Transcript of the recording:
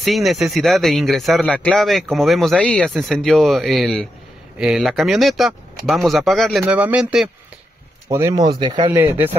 Sin necesidad de ingresar la clave. Como vemos ahí, ya se encendió la camioneta. Vamos a apagarle nuevamente. Podemos dejarle de esa